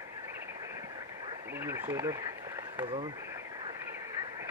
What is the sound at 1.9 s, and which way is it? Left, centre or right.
Speech, centre.